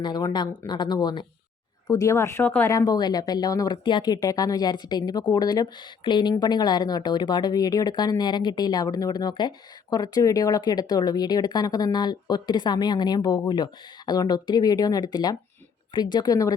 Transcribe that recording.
അതുകൊണ്ടാണ് നടന്നു പോകുന്നത്. പുതിയ വർഷമൊക്കെ വരാൻ പോകുകയല്ലേ, അപ്പോൾ എല്ലാം ഒന്ന് വൃത്തിയാക്കി ഇട്ടേക്കാമെന്ന് വിചാരിച്ചിട്ട് ഇന്നിപ്പോൾ കൂടുതലും ക്ലീനിങ് പണികളായിരുന്നു കേട്ടോ. ഒരുപാട് വീഡിയോ എടുക്കാനും നേരം കിട്ടിയില്ല. അവിടുന്ന് ഇവിടുന്നൊക്കെ കുറച്ച് വീഡിയോകളൊക്കെ എടുത്തുള്ളൂ. വീഡിയോ എടുക്കാനൊക്കെ നിന്നാൽ ഒത്തിരി സമയം അങ്ങനെയും പോകുമല്ലോ. അതുകൊണ്ട് ഒത്തിരി വീഡിയോ ഒന്നും എടുത്തില്ല. ഫ്രിഡ്ജൊക്കെ ഒന്ന്.